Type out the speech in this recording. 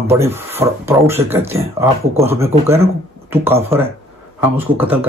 बड़े प्राउड से कहते हैं। आपको को हमें को कहना तू काफर है, हम उसको कत्ल।